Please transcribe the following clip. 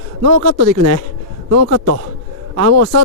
ノーカットでいくね。ノーカット。あ、もうスター。